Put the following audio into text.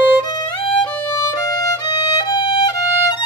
(no speech)